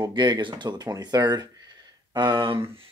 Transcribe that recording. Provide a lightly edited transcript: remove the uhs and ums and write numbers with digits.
Gig isn't until the 23rd.